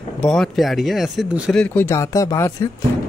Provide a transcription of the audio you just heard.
बहुत प्यारी है। ऐसे दूसरे कोई जाता है बाहर से।